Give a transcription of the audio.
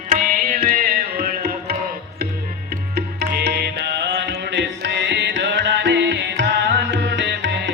ನೀವೇ ಒಳಹೊಕ್ಕು ಏನ ನುಡಿಸಿದೊಡನೆ ನಾನುಡಿವೆ.